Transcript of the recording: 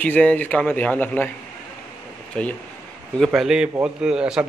चीज़ें हैं जिसका हमें ध्यान रखना है चाहिए, क्योंकि पहले बहुत ऐसा।